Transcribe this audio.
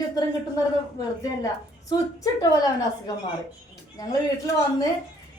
ഉത്തരം കിട്ടുന്നത് വെറുതെ അല്ല. സ്വിച്ച് ഇട്ട പോലെ അവൻ അസുഖം മാറി. ഞങ്ങൾ വീട്ടിൽ വന്ന്.